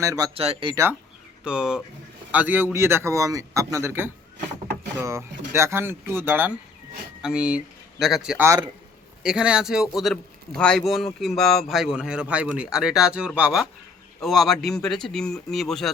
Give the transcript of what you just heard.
বাচ্চা এইটা। তো আজকে উড়িয়ে দেখাবো আমি আপনাদেরকে। তো দেখান, একটু দাঁড়ান, আমি দেখাচ্ছি। আর এখানে আছে ওদের ভাই বোন কিংবা ভাই বোন, হ্যাঁ ওরা ভাই বোনই। আর এটা আছে ওর বাবা, ও আবার ডিম পেরেছে, ডিম নিয়ে বসে আছে।